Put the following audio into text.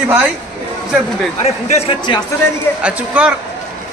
ভাই কিসের ফুটেজ? আরে ফুটেজ খাচ্ছে, আসতে দে এদিকে। আর চুপ কর।